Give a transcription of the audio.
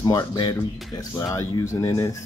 Smart battery, that's what I'm using in this.